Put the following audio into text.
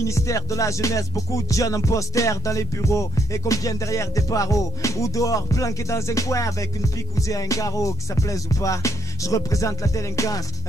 Ministère de la jeunesse, beaucoup de jeunes en poster dans les bureaux. Et combien derrière des barreaux ou dehors, planqués dans un coin avec une pique ou un garrot, que ça plaise ou pas. Je représente la délinquance.